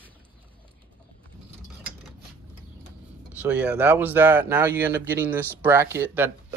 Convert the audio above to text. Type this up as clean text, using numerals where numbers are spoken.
So yeah, that was that. Now you end up getting this bracket that